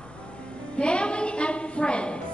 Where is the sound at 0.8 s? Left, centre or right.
Left.